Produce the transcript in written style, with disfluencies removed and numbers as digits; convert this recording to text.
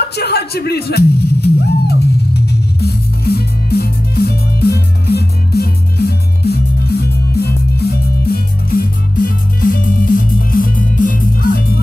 Chodźcie, chodźcie bliżej.